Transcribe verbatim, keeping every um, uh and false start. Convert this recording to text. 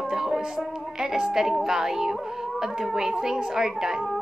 Of the host and aesthetic value of the way things are done.